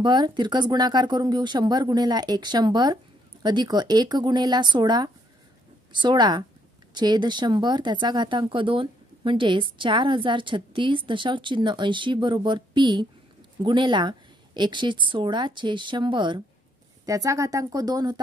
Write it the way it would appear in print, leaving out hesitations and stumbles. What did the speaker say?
100 तिरकस गुणाकार करून घेऊ. 100 गुणेला 1 100 अधिक 1 गुणेला 16 16 छेद 100 त्याचा घातांक 2 म्हणजेच 4036.80 बरोबर पी गुणेला 116 छेद 100 त्याचा घातांक 2 होता.